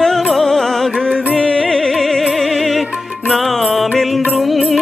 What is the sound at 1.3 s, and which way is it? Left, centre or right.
Music, left.